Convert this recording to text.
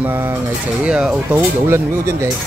Nghệ sĩ ưu tú Vũ Linh quý cô chú anh chị.